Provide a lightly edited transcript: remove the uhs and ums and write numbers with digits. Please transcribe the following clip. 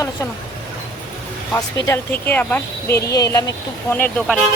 চলো চলো, হসপিটাল থেকে আবার বেরিয়ে এলাম একটু ফোনের দোকানে।